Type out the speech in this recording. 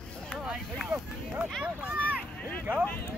There you go. There you go.